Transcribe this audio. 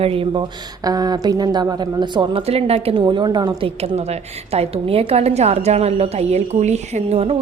കഴിയുമ്പോൾ പിന്നെന്താ പറയുന്നത്, സ്വർണ്ണത്തിലുണ്ടാക്കിയ നൂലുകൊണ്ടാണോ തയ്ക്കുന്നത്, തുണിയേക്കാളും ചാർജാണല്ലോ തയ്യൽ കൂലി എന്ന് പറഞ്ഞ്.